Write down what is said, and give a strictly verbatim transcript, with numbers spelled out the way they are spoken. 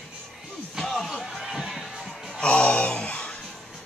Oh.